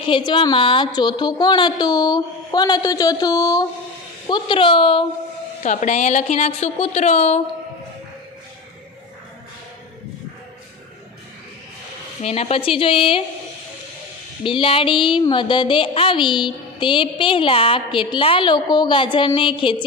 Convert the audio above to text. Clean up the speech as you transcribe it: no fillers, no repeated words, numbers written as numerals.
ખેંચવામાં ચોથું કોણ હતું? કોણ હતું ચોથું? કૂતરો. તો આપણે અહીંયા લખી નાખશું કૂતરો. એના પછી જોઈએ, બિલાડી મદદે આવી તે પહેલાં કેટલા લોકો ગાજરને ખેંચી